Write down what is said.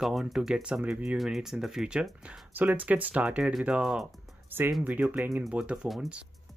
Count to get some review units in the future. So let's get started with the same video playing in both the phones.